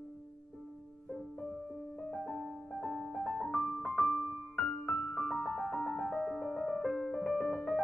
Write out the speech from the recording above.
(no speech)